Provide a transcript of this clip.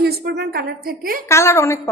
Huge পরিমাণ colour থাকে। Colour অনেক।